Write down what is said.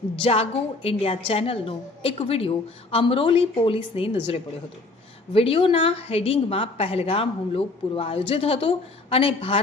જાગો ઇન્ડિયા ચેનલનો એક વિડીયો અમરોલી પોલીસની નજરે પડ્યો હતો. વિડીયોના હેડિંગમાં પહેલગામ હુમલો પૂર્વ આયોજિત હતો અને ભારત